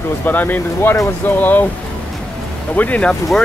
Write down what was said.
But I mean, the water was so low and we didn't have to worry.